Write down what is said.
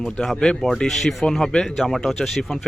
মধ্যে হবে, body chiffon হবে, জামাটা হচ্ছে শিফন।